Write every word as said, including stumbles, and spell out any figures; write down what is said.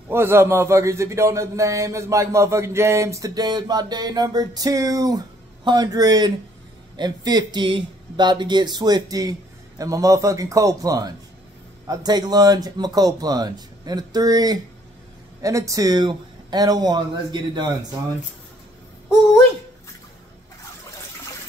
What's up, motherfuckers? If you don't know the name, it's Mike motherfucking James. Today is my day number two hundred fifty. About to get swifty and my motherfucking cold plunge. I take a lunge and my cold plunge. And a three, and a two, and a one. Let's get it done, son. Ooh-wee.